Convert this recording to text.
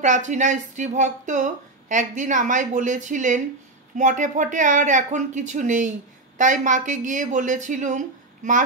প্রাচীনা স্ত্রীভক্ত একদিন আমায় বলেছিলেন, মঠে ফটে আর এখন কিছু নেই। তাই মাকে গিয়ে বলেছিলুম, মা।